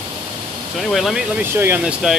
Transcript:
So anyway, let me show you on this diagram.